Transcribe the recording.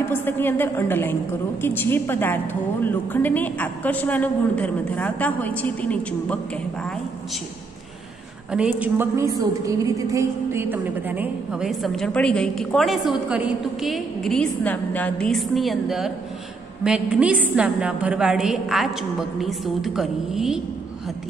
પુસ્તકની અંદર અંડરલાઈન કરો કે જે પદાર્થો લોખંડને આકર્ષવાનો ગુણધર્મ ધરાવતા હોય છે તેને ચુંબક કહેવાય છે. અને ચુંબકની શોધ કેવી રીતે થઈ તો એ તમને બધાને હવે સમજણ પડી ગઈ કે કોણે શોધ કરી, તો કે ગ્રીસ નામના દેશની અંદર મેગ્નિસ નામના ભરવાડે આ ચુંબકની શોધ કરી હતી.